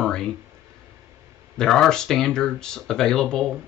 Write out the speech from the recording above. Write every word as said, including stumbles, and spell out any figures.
There are standards available.